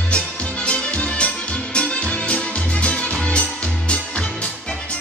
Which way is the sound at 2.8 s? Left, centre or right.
Left.